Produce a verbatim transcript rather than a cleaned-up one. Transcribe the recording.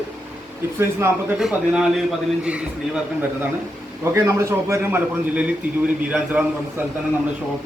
Hip size നാൽപ്പത്തെട്ട്, പതിനാല് പതിനഞ്ച് ഇഞ്ച് സ്ലീവ് അടക്കം വരുന്നതാണ്. ഓക്കെ, നമ്മുടെ ഷോപ്പ് വരുന്നത് മലപ്പുറം ജില്ലയിൽ തിരൂര് ബീരാഞ്ചിറ എന്ന് പറഞ്ഞ സ്ഥലത്താണ് നമ്മുടെ ഷോപ്പ്.